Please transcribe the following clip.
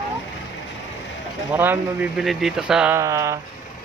Marami mabibili dito sa